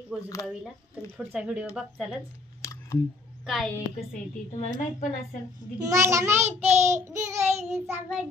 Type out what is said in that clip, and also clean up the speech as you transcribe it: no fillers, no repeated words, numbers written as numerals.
गोजूबावीला. तुम्ही पुढचा व्हिडिओ बघचालच, काय आहे कसं आहे ते तुम्हाला माहित पण असेल. मला माहिती आहे, दिदीचा.